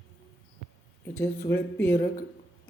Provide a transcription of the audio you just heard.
याचे सगळे पेरक.